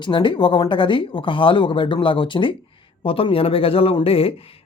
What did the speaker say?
వచ్చిందండి. ఒక వంటగది, ఒక హాలు, ఒక బెడ్రూమ్ లాగా వచ్చింది. మొత్తం 80 గజాల్లో ఉండే.